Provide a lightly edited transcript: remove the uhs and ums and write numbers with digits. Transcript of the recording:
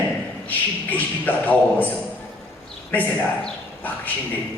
Şimdi teşbihte hata olmasın. Mesela bak şimdi.